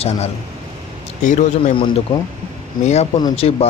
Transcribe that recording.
Channel. ఈరోజు మేము ముందుకు మియాపూర్ నుంచి.